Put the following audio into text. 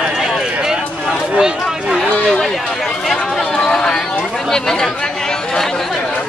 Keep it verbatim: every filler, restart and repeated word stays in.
Nhìn là nhận ra ngay.